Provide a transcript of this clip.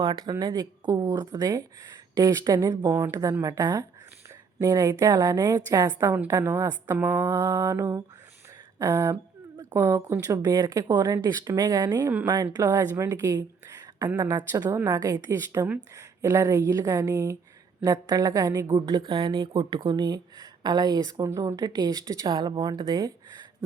Water అనేది ఎక్కువ ఊరుతుంది, taste అనేది బాగుంటుంది అనమాట. నేనైతే అలానే చేస్తూ ఉంటాను. అస్తమాను కొంచెం బీరకాయ కూర అంటే ఇష్టమే కానీ మా ఇంట్లో హస్బెండ్కి అంత నచ్చదు, నాకైతే ఇష్టం. ఇలా రొయ్యలు కానీ నెత్తళ్ళు కానీ గుడ్లు కానీ కొట్టుకుని అలా వేసుకుంటూ ఉంటే టేస్ట్ చాలా బాగుంటుంది.